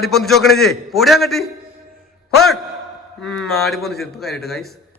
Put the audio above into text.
പൊന്തിച്ച് നോക്കണേ പൊടി അങ്ങട്ട്. ആടി പൊന്തിച്ച് ഇപ്പൊ കാര്യമായിട്ട് ഗൈസ്.